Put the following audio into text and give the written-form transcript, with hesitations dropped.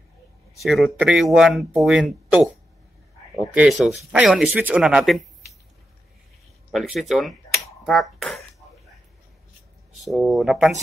031.2. Okay, so ngayon, i-switch on na natin. Balik switch on. Back. So, napansin